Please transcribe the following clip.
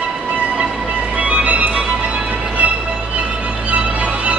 (no speech)